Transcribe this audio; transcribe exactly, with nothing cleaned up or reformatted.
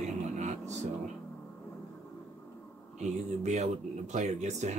And whatnot. So, and you could be able, the player gets to